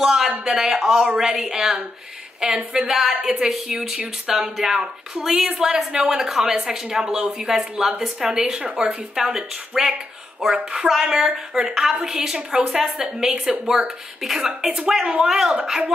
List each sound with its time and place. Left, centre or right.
0.0 s a woman's voice: centre
2.9 s a woman's voice: centre